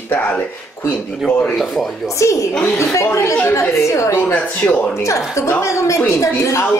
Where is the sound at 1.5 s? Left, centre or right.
Centre.